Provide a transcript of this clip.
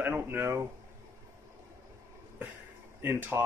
I don't know in